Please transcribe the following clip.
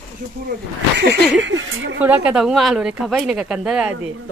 ꯐꯨꯔꯛꯀꯗꯧ ꯃꯥꯜꯂꯨꯔꯦ, ꯈꯥꯕꯩꯅꯒ ꯀꯟꯊꯔꯛꯑꯗꯤ꯫